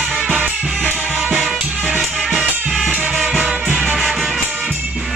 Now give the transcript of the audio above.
(no speech)